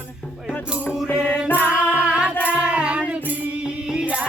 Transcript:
দূরে না দেন বিয়া।